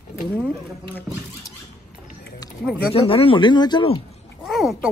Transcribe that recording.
Echa a andar el molino, échalo. Oh, está.